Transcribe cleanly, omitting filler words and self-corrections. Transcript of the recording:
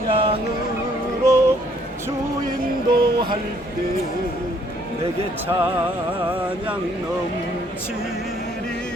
방향으로 주 인도할 때 내게 찬양 넘치리.